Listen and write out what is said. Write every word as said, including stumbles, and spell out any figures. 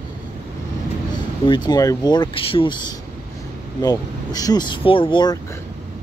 With my work shoes. No, shoes for work.